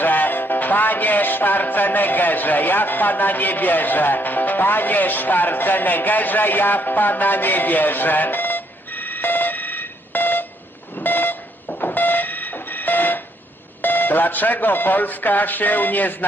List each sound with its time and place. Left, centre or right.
0.0 s music: left
10.9 s a sound: left
11.7 s train: left
13.8 s speech: left